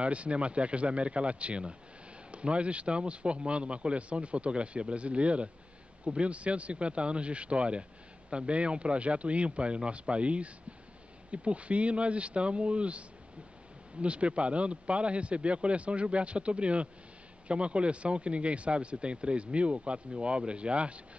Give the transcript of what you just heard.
Maiores cinematecas da América Latina. Nós estamos formando uma coleção de fotografia brasileira, cobrindo 150 anos de história. Também é um projeto ímpar em nosso país. E, por fim, nós estamos nos preparando para receber a coleção Gilberto Chateaubriand, que é uma coleção que ninguém sabe se tem 3 mil ou 4 mil obras de arte.